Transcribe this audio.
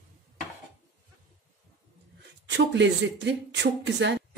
Çok lezzetli, çok güzel.